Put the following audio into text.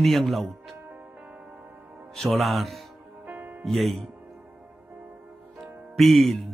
Inieng laud. Solahr iei pihl.